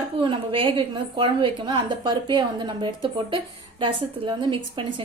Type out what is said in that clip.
பருப்பு நம்ம வேக வைக்கும்போது, குழம்பு வைக்கும்போது அந்த பருப்பையே வந்து நம்ம எடுத்து போட்டு ரசத்தில் வந்து மிக்ஸ் பண்ணி.